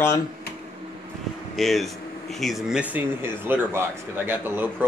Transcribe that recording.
Is he's missing his litter box because I got the LowePro